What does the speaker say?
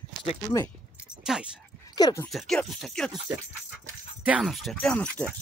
Stick with me. Tyson, get up the steps, get up the steps, get up the steps. Down the steps, down the steps.